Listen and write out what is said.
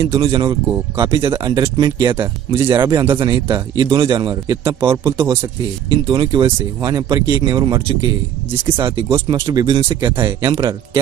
इन दोनों जानवर को काफी ज्यादा अंडरएस्टिमेट किया था, मुझे जरा भी अंदाजा नहीं था ये दोनों जानवर इतना पावरफुल तो हो सकते हैं। इन दोनों की वजह से हुआन एम्पायर की एक मेंबर मर चुके हैं। जिसके साथ ही ghost master baby से कहता है, एम्परर क्या